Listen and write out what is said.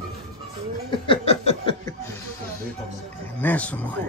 Nesu, mujer.